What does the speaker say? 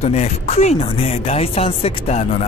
福井のね、第三セクターの名